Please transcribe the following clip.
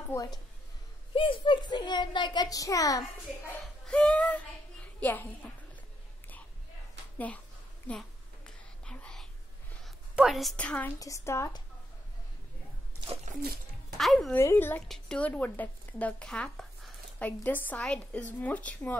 What? He's fixing it like a champ. Yeah. Yeah. Not really. But it's time to start. I really like to do it with the cap. Like this side is much more.